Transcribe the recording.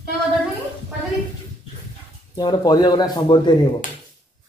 ଆମର ପରିବା ଗଲା ସମ୍ବର ତିଆରି ହେବ।